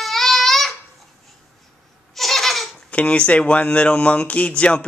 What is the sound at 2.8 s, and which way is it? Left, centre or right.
Speech, left.